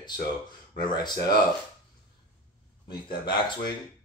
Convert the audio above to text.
So whenever I set up, make that backswing.